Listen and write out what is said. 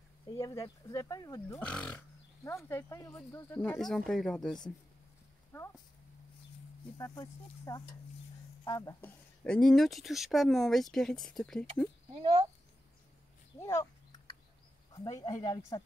Et vous avez pas eu votre dose? Non, vous n'avez pas eu votre dose de câlin? Non, ils n'ont pas eu leur dose. Non? C'est pas possible ça. Ah bah. Nino, tu touches pas mon White Spirit, s'il te plaît. Nino? Nino? Ah bah, il est avec sa